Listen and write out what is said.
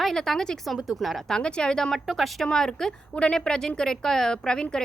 இல்லை தங்கச்சிக்கு சொம்பு தூக்குனாரா? தங்கச்சி அழுதா மட்டும் கஷ்டமாக இருக்குது, உடனே பிரவீன்க்கு ரெட்.